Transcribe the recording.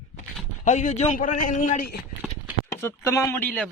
ஐயோ, ஜூம் போகிறேனே எனக்கு முன்னாடி. சுத்தமாக முடியல.